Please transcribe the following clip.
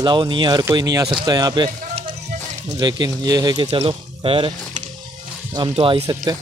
Allow नहीं है, हर कोई नहीं आ सकता यहाँ पे, लेकिन ये है कि चलो खैर है, हम तो आ ही सकते हैं।